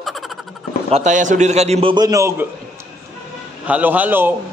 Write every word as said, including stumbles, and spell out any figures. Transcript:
Kataya sudir ka di bebenog. Halo-halo.